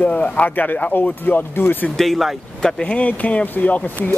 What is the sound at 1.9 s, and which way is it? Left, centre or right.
Speech, centre.